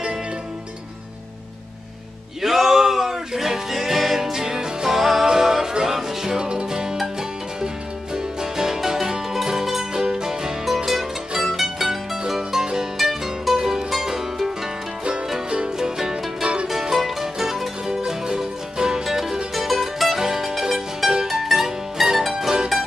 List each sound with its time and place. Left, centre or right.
2.4 s music: centre
15.8 s music: centre
18.0 s music: centre
19.0 s music: centre
20.2 s music: centre